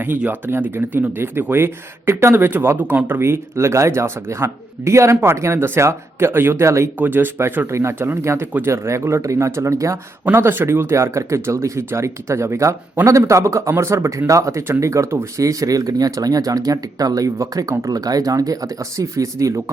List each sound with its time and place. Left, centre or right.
0.3 s speech: right
7.0 s speech: right
10.3 s speech: right